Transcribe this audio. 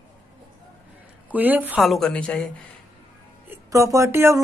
को ये फॉलो करनी चाहिए। Property of.